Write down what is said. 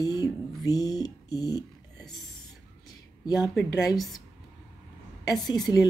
VES। यहाँ पे drives S इसलिए।